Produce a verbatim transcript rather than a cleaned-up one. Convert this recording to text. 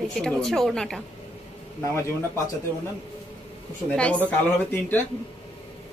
এটা হচ্ছে ওড়নাটা, নামাজি ওড়না, পাঁচ হাতের ওড়না, খুব সুন্দর। এটার মধ্যে কালার হবে তিনটা।